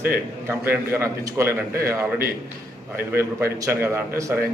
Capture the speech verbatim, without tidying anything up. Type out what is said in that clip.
కంప్లైంట్గా నాకు తెచ్చుకోలేనంటే ఆల్రెడీ ఐదు వేల రూపాయలు ఇచ్చాను కదా అంటే సరే.